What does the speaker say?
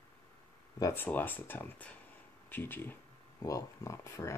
That's the last attempt. GG. Well, not for